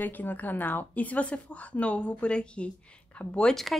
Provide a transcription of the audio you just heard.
Aqui no canal. E se você for novo por aqui, acabou de cair.